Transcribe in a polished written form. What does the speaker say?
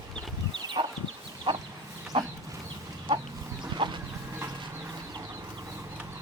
(no speech)